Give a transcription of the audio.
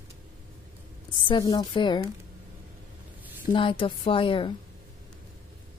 Seven of Air, Knight of Fire.